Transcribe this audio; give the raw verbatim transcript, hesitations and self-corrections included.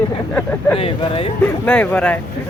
નહીં ભરાય. નહીં ભરાય.